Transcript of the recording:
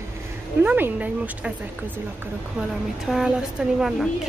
Na mindegy, most ezek közül akarok valamit választani. Vannak.